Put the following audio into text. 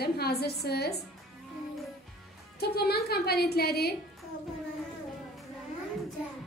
Hazırsınız? Toplamanın komponentləri? Toplanan.